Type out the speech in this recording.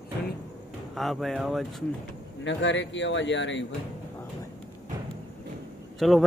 सुनी? हाँ भाई, आवाज सुन। नगारे की आवाज आ रही भाई। हाँ भाई, चलो।